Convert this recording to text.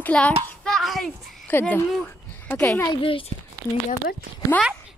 Klaar? 5. Goed. Ben moe. Oké. Nu mijn beurt. Nu jouw beurt. Maar